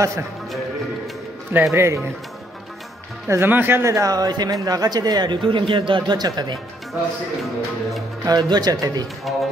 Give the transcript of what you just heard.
لایبرری ده. زما خیال دی دا سیمنټ دغه چې دی auditorium چې دا دوه چته دی، دوه چته دی.